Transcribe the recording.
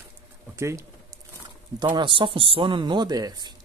Ok? Então ela só funciona no ADF.